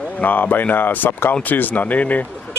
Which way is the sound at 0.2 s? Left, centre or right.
Left.